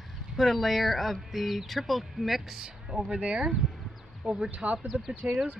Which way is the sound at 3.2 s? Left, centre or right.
Right.